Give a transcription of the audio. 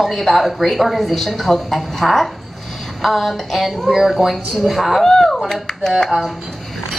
Told me about a great organization called ECPAT, and we're going to have one of the